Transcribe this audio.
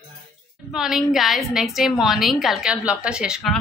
Good morning guys, next day morning. কালকে আর ব্লগটা শেষ করা।